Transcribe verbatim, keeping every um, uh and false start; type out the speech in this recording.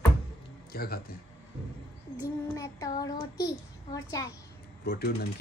क्या खाते हैं? दिन में तो रोटी और चाय। रोटी और नमकीन।